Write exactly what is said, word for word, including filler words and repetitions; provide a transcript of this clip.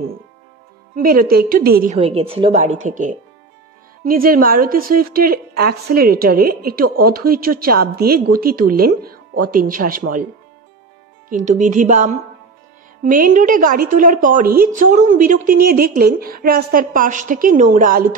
বেরোতে একটু দেরি হয়ে গেছিল বাড়ি থেকে। নিজের মারুতি সুইফটের অ্যাক্সেলারেটরে একটু অধৈর্য চাপ দিয়ে গতি তুললেন অতীন শাসমল। কিন্তু বিধিবাম, মেইন রোডে গাড়ি তোলার পরই চরম বিরক্তি নিয়ে দেখলেন রাস্তার পাশ থেকে নোংরা আলু।